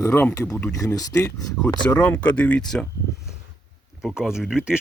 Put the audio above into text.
Рамки будуть гнисти, хоч ця рамка, дивіться, показую.